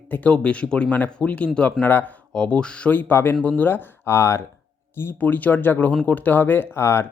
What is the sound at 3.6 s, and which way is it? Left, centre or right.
Speech, left.